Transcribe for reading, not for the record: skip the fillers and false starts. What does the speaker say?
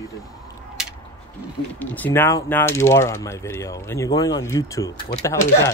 See, now you are on my video, and you're going on YouTube. What the hell is that?